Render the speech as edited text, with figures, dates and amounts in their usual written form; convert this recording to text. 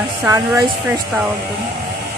Sunrise Fresh tawag dun.